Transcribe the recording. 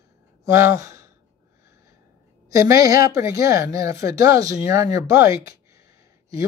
Well, it may happen again, and if it does and you're on your bike, you